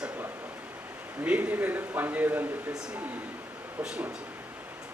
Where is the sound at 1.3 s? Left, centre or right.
Right.